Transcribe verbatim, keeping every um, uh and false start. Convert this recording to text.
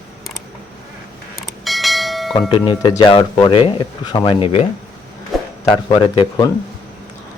কন্টিনিউতে যাওয়ার পরে একটু সময় নেবে। তারপরে দেখুন।